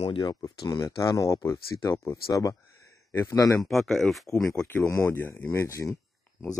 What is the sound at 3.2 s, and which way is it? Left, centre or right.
Speech, left.